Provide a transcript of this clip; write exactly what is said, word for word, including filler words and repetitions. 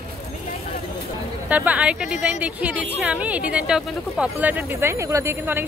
তারপর আরেকটা ডিজাইন দেখিয়ে দিচ্ছি আমি। এই ডিজাইনটাও কিন্তু খুব পপুলার একটা ডিজাইন, এগুলো দিয়ে কিন্তু অনেক।